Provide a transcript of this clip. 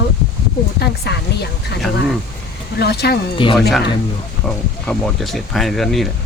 ปู่ตั้งศาลหรือยังคะหรือว่า รอช่าง เตรียม รอช่าง เตรียมอยู่ เขาบอกจะเสร็จภายในเดือนนี้แหละ